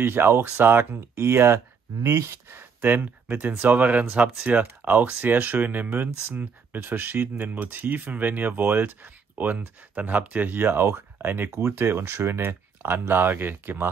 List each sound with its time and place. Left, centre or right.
0.0 s speech: right
2.8 s speech: right